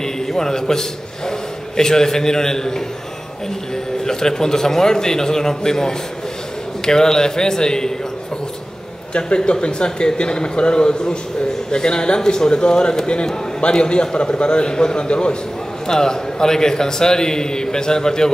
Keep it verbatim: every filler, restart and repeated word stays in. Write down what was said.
Y bueno, después ellos defendieron el, el, los tres puntos a muerte y nosotros no pudimos quebrar la defensa y bueno, fue justo. ¿Qué aspectos pensás que tiene que mejorar Godoy Cruz eh, de acá en adelante y sobre todo ahora que tienen varios días para preparar el encuentro ante el Boys? Nada, ahora hay que descansar y pensar en el partido.